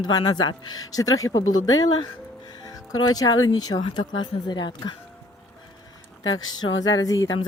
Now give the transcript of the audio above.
Два назад. Ще трохи поблудила. Коротше, але нічого, то класна зарядка. Так що зараз її там.